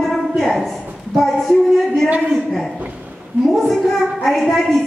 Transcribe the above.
Номером 5 Батюня Вероника. Музыка Айдович.